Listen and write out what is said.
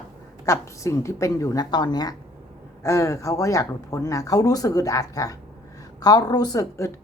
กับสิ่งที่เป็นอยู่นะตอนเนี้ย เออเขาก็อยากหลุดพ้นนะเขารู้สึกอึดอัดค่ะ เขารู้สึกอึด